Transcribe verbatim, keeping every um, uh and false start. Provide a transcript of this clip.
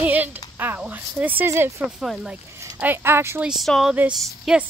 And, ow, this isn't for fun. Like, I actually saw this yesterday.